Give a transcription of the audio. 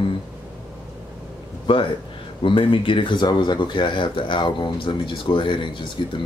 But what made me get it, because I was like, okay, I have the albums, let me just go ahead and just get the